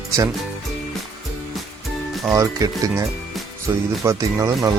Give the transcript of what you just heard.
Kitchen 6க்கு 8ங்க. So இது பார்த்தீங்கன்னாலும் நல்லா.